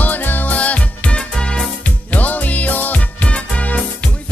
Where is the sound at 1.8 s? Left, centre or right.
Left.